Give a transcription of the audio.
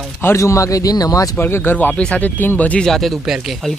हर जुम्मा के दिन नमाज पढ़ के घर वापस आते 3 बजे जाते दोपहर के। हल्की।